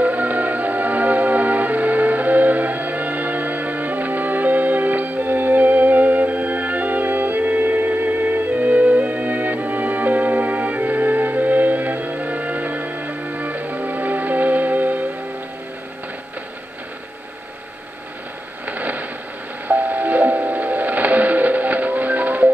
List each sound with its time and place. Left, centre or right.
0.0 s music: right
18.7 s a sound: right
19.7 s music: right